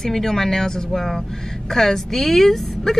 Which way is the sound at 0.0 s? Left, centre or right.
Centre.